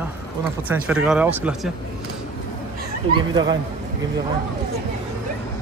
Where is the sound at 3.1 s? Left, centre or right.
Centre.